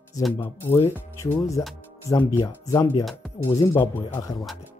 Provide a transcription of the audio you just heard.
زيمبابوي، شو زامبيا، زامبيا وزيمبابوي آخر واحدة.